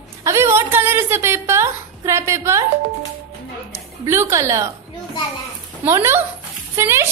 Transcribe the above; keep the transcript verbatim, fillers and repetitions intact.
Avi, what color is the paper? Craft paper? Blue color. Blue color. Monu, finish?